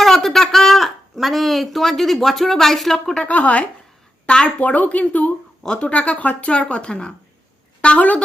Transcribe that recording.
অত টাকা, মানে তোমার যদি বছরও 22 লক্ষ টাকা হয়, তারপরেও কিন্তু অত টাকা খরচা হওয়ার কথা না। তাহলে।